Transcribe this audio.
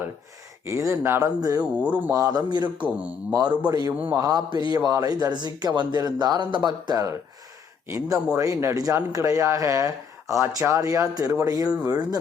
இது நடந்து ஒரு மாதம் இருக்கும். மறுபடியும் மகா பெரியவாளை தரிசிக்க வந்திருந்தார் அந்த பக்தர். இந்த முறை நெடுஞ்சான் கிடையாக ஆச்சாரியா திருவடியில் விழுந்து